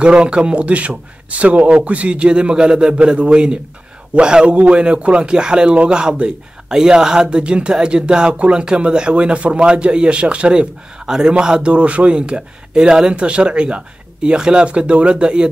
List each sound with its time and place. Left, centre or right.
0.0 s a man's voice: right